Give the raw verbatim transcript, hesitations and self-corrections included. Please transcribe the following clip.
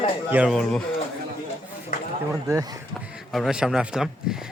কি আর বলবো, ইতিমধ্যে আপনার সামনে আসলাম।